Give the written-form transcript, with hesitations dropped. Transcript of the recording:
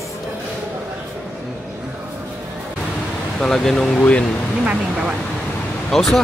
Kita lagi nungguin. Ini mami yang bawa. Nggak usah.